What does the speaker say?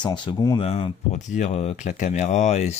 En secondes, hein, pour dire que la caméra est